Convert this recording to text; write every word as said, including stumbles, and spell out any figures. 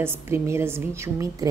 As primeiras vinte e uma entregas.